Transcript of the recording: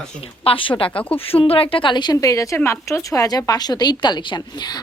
500 টাকা। খুব সুন্দর একটা কালেকশন পেয়ে যাচ্ছেন মাত্র 6500-তে ঈদ কালেকশন।